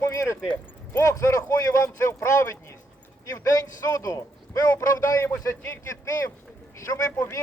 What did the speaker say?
Повірите, Бог зарахує вам це в праведність. І в день суду ми оправдаємося тільки тим, що ми повіримо.